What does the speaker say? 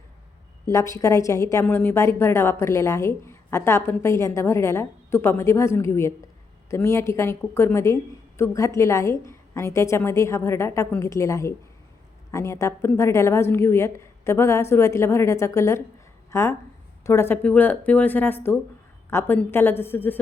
लापशी करायची आहे, त्यामुळे मी बारीक भरडा वापरलेला आहे. आता आपण पहिल्यांदा भरड्याला तुपामध्ये भाजून घेऊयात. तर मी या ठिकाणी कुकरमध्ये तूप घातलेलं आहे आणि त्याच्यामध्ये हा भरडा टाकून घेतलेला आहे. आणि आता आपण भरड्याला भाजून घेऊयात. तर बघा, सुरुवातीला भरड्याचा कलर हा थोडासा पिवळसर असतो. आपण त्याला जसं जसं